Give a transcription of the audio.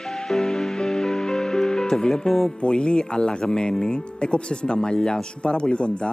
Σε βλέπω πολύ αλλαγμένη. Έκοψες τα μαλλιά σου πάρα πολύ κοντά.